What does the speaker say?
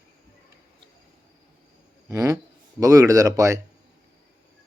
हं? बघू इकडे जरा पाय.